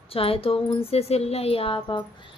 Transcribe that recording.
चाहे तो ऊन से सिल लें या आप।